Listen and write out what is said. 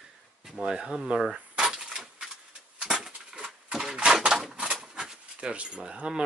My hammer. There's my hammer.